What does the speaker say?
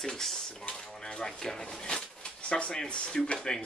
Smile and act like God. Stop saying stupid things.